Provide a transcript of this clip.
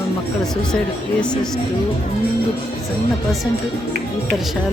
ಮಕ್ಕಳ ಸೂಸೈಡ್ ಕೇಸಷ್ಟು ಒಂದು ಸಣ್ಣ ಪರ್ಸೆಂಟ್ ಈ ಥರ ಶಾಲೆ.